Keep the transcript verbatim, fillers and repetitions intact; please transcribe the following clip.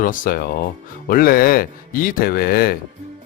들었어요. 원래 이 대회에